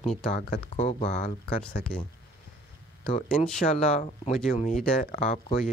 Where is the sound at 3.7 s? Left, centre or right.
Left.